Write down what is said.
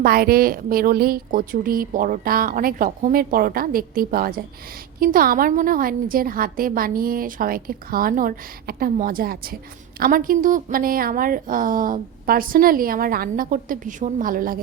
বাইরে বেরোলেই কচুরি, পরোটা, অনেক রকমের পরোটা দেখতেই পাওয়া যায়। কিন্তু আমার মনে হয় নিজের হাতে বানিয়ে সবাইকে খাওয়ানোর একটা মজা আছে। আমার কিন্তু মানে আমার পার্সোনালি আমার রান্না করতে ভীষণ ভালো লাগে।